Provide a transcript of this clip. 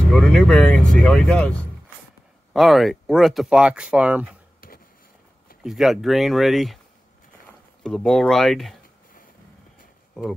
Go to Newberry and see how he does. All right, we're at the Fox Farm. He's got grain ready for the bull ride. A little